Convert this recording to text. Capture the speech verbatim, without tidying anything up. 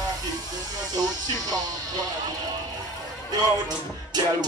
Yo, girl.